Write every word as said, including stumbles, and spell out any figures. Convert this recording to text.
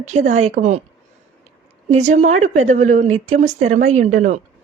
ఆరోగ్యదాయకము. నిజమాడు పెదవులు నిత్యము స్థిరమై ఉండును.